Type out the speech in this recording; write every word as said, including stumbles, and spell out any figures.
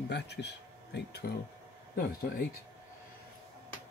Batteries, eight twelve. No, it's not eight.